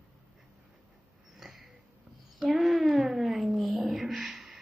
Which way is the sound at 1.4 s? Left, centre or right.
Centre.